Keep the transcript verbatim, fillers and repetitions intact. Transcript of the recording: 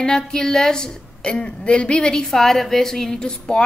Binoculars, and they'll be very far away, so you need to spot.